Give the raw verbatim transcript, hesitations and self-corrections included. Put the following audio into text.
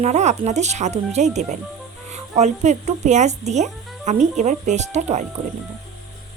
আপনারা আপনাদের স্বাদ অনুযায়ী দেবেন। অল্প একটু পেঁয়াজ দিয়ে আমি এবার পেস্টটা তৈরি করে নেব।